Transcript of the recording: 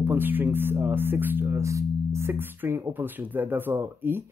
Open strings, six string open string, that's a E.